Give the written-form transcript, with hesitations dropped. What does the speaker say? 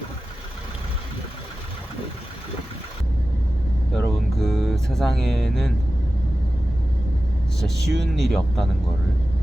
여러분, 그 세상에는 진짜 쉬운 일이 없다는 거를.